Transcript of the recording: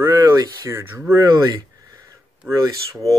Really huge, really, really swollen.